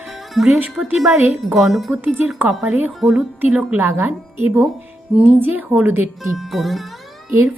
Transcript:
বৃহস্পতিবারে গণপতিজির কপালে হলুদ তিলক লাগান এবং নিজে হলুদের টিপ পরুন। এর